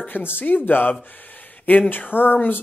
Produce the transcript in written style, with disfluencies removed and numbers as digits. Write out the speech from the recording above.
Conceived of in terms